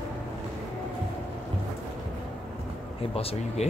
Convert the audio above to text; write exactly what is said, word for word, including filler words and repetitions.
Hey boss, are you gay?